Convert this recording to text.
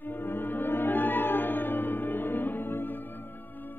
(no speech)